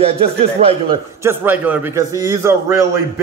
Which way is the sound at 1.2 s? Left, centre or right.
Centre.